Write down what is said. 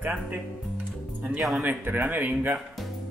Andiamo a mettere la meringa.